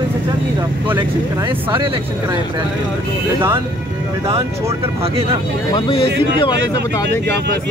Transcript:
से चल नहीं रहा, तो इलेक्शन कराएं, सारे इलेक्शन कराएं अप्रैल के अंदर। मैदान छोड़कर भागे ना। मतलब एसीबी के हवाले से बता दें क्या फैसला।